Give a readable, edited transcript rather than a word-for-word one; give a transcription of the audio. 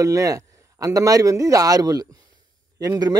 பல்லு அந்த மாதிரி வந்து இது 6 பல்லு என்றுமே.